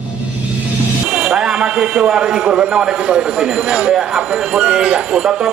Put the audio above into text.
তাই আমাকে কেউ আর ই করবেন না, অনেকে তো হয়তো চিনেন। আপনাদের প্রতি এই উদাত্ত।